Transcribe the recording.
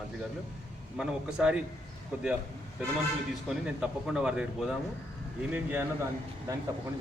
మంత్రి గారు మనం ఒక్కసారి కొద్దిగా పెద్ద మనుషులు తీసుకొని నేను తప్పకుండా వారి దగ్గర పోదాము, ఏమేం చేయాలో దాన్ని తప్పకుండా.